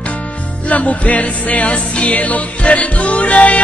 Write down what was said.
La mujer sea cielo, ternura y